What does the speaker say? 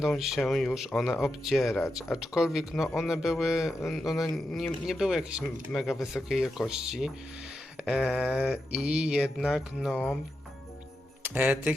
Się już one obdzierać, aczkolwiek no one nie były jakiejś mega wysokiej jakości i jednak no tych